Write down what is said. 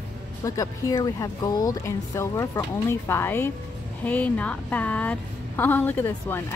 Look up here, we have gold and silver for only $5. Hey, not bad. Oh, look at this one.